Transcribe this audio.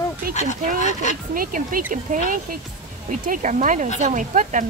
Bacon pancakes, making bacon pancakes. We take our Midos and we put them